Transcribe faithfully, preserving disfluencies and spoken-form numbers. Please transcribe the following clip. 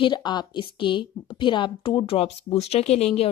फिर आप इसके फिर आप to drops booster के लेंगे।